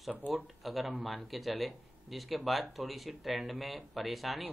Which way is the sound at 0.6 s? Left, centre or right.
Centre.